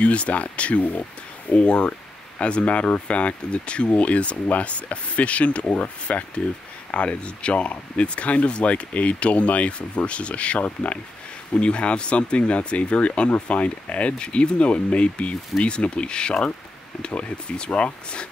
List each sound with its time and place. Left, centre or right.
0.0 s speech: left